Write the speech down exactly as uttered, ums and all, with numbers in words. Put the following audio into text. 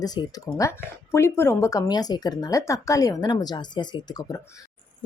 சேர்த்துக்கோங்க. புளிப்பு ரொம்ப கம்மியாக சேர்க்கறதுனால தக்காளியை வந்து நம்ம ஜாஸ்தியாக சேர்த்துக்க போகிறோம்.